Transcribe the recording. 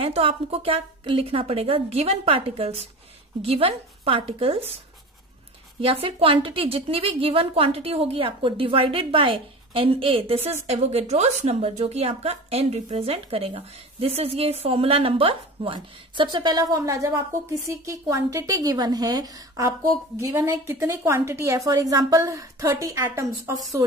तो आपको क्या लिखना पड़ेगा, गिवन पार्टिकल्स या फिर क्वांटिटी, जितनी भी गिवन क्वांटिटी होगी आपको divided by Na, this is Avogadro's number, जो कि आपका n represent करेगा। This is ये फॉर्मूला नंबर 1। सबसे पहला फॉर्मूला, जब आपको किसी की क्वांटिटी गिवन है, आपको गिवन है कितनी क्वांटिटी है, for example 30 atoms of